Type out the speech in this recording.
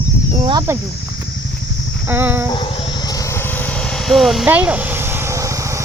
તો આ બાજુ તો ડાયરો.